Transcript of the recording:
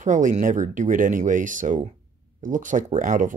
Probably never do it anyway, so it looks like we're out of